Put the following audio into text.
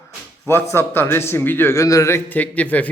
WhatsApp'tan resim, video göndererek teklif ve